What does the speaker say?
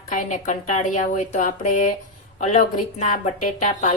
ખાઈને કંટાળ્યા હોય તો આપણે અલગ રીતના બટેટા.